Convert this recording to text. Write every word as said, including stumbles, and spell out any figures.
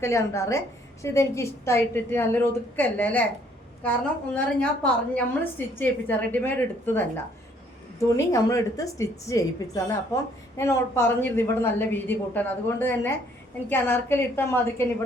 ഉണ്ടാറ്. പക്ഷെ ഇതെനിക്ക് ഇഷ്ടമായിട്ടിട്ട് നല്ലൊരു ഒതുക്കല്ലേ അല്ലേ? കാരണം ഒന്നേരം ഞാൻ പറഞ്ഞു, നമ്മൾ സ്റ്റിച്ച് ചെയ്യിപ്പിച്ച, റെഡിമെയ്ഡ് എടുത്തതല്ല, തുണി നമ്മളെടുത്ത് സ്റ്റിച്ച് ചെയ്യിപ്പിച്ചതാണ്. അപ്പം ഞാൻ പറഞ്ഞിരുന്നു ഇവിടെ നല്ല വീതി കൂട്ടാൻ. അതുകൊണ്ട് തന്നെ എനിക്ക് അനാർക്കലി ഇട്ട മാതിരിക്ക് ഇവിടെ.